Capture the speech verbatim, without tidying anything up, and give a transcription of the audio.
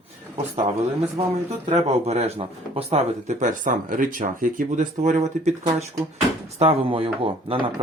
Поставили ми з вами, і тут треба обережно поставити тепер сам рычаг, який буде створювати підкачку. Ставимо його на направлення.